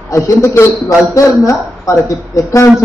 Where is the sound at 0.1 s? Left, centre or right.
Left.